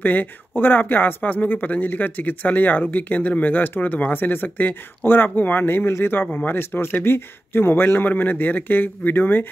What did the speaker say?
है। अगर आपके आसपास में कोई पतंजलि का चिकित्सालय या आरोग्य केंद्र, मेगा स्टोर है तो वहाँ से ले सकते हैं। अगर आपको वहाँ नहीं मिल रही है तो आप हमारे स्टोर से भी, जो मोबाइल नंबर मैंने दे रखे वीडियो में,